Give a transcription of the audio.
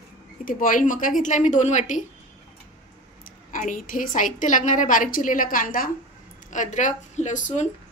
इथे बॉईल मका घेतला आहे मी 2 वाटी. आणि इथे साहित्य लागणार आहे बारीक चिरलेला कांदा, अद्रक, लसूण.